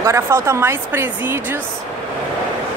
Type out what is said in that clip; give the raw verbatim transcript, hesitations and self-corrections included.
Agora falta mais presídios.